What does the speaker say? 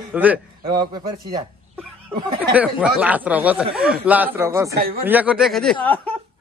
Ready. Rock, paper, scissor. Last rogo se, last rogo se. Yako te khaidi.